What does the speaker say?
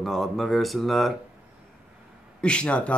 Adına versinlər. İşlə.